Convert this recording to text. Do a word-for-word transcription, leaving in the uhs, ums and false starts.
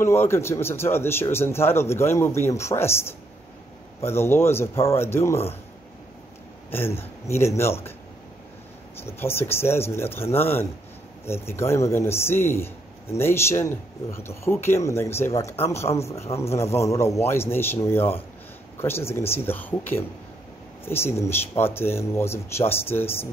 And welcome to Mitzvah Torah. This year is entitled, The Goyim Will Be Impressed by the Laws of Parah Adumah and Meat and Milk. So the Pasuk says, Min Etchanan, that the Goyim are going to see the nation, the Chukim, and they're going to say, Rak Amcha Am V'Navon, what a wise nation we are. The question is, they're going to see the Chukim. They see the Mishpatim, laws of justice,